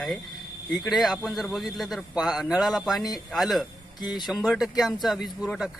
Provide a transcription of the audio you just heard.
आहे. इकडे आपण जर बघितलं तर नळाला पाणी आलं की 100% आमचा वीज पुरवठा.